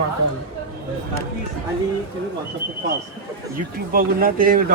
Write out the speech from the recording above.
आणि तुम्ही युट्यूब बघून ना ते.